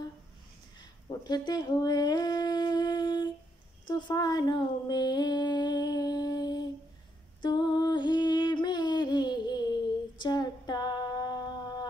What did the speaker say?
उठते हुए तूफानों में तू ही मेरी चट्टान।